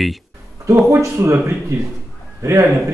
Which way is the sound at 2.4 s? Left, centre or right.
Right.